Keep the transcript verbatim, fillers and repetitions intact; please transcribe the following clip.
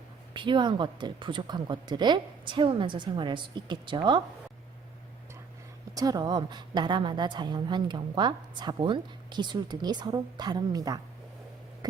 필요한 것들, 부족한 것들을 채우면서 생활할 수 있겠죠. 자, 이처럼 나라마다 자연 환경과 자본, 기술 등이 서로 다릅니다.